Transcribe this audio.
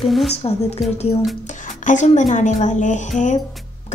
में स्वागत करती हूँ। आज हम बनाने वाले हैं।